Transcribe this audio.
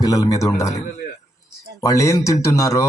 పిల్లల మీద ఉండాలి. వాళ్ళు ఏం తింటున్నారో,